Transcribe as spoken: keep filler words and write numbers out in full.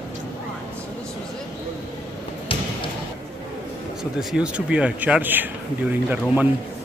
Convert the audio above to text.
So this was it. So this used to be a church during the Roman.